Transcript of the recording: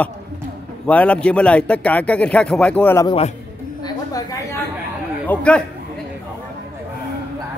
Và Lâm chuyện bên này, tất cả các kênh khác không phải của Lâm các bạn. Ok.